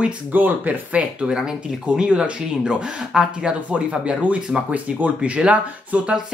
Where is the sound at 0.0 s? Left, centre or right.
Right.